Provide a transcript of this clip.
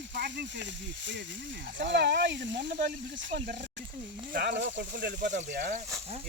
అసలు ఇది మొన్న తోలి బిగుసుకొని. చాలు, కొట్టుకుంటూ వెళ్ళిపోతాం భయ్యా.